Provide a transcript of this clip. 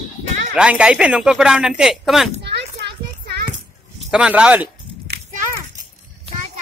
రా, ఇంకా అయిపోయింది, ఇంకొక రౌండ్ అంతే. కమాన్ కమాన్ రావాలి.